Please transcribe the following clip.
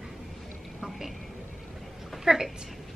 Okay, perfect.